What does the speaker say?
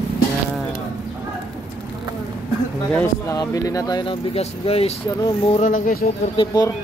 Yan. Guys, nakabili na tayo ng bigas, guys. Ano, mura lang, guys, oh, 44.